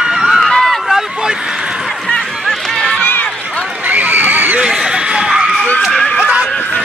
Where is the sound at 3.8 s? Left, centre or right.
Right.